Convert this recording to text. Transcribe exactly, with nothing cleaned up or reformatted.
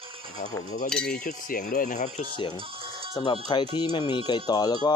นะครับผมแล้วก็จะมีชุดเสียงด้วยนะครับ ชุดเสียงสำหรับใครที่ไม่มีไก่ต่อแล้วก็